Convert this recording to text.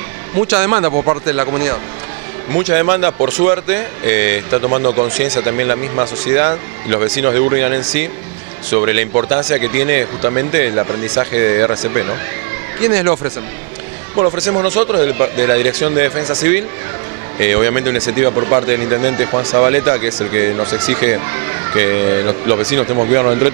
Mucha demanda por parte de la comunidad. Mucha demanda, por suerte, está tomando conciencia también la misma sociedad y los vecinos de Hurlingham en sí sobre la importancia que tiene justamente el aprendizaje de RCP, ¿no? ¿Quiénes lo ofrecen? Bueno, lo ofrecemos nosotros de la Dirección de Defensa Civil, obviamente una iniciativa por parte del intendente Juan Zabaleta, que es el que nos exige que los vecinos tenemos que cuidarnos entre